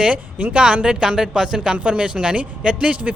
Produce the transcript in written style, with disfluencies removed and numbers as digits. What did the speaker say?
ఇంకా 100కి 100% కన్ఫర్మేషన్ కానీ అట్లీస్ట్.